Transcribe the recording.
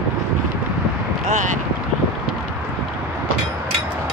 Bye.